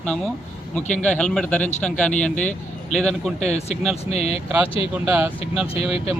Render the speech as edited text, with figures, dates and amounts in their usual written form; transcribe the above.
ముఖ్యంగా హెల్మెట్ ధరించడం కానివ్వండి, లేదనుకుంటే సిగ్నల్స్ని క్రాస్ చేయకుండా సిగ్నల్స్ ఏవైతే.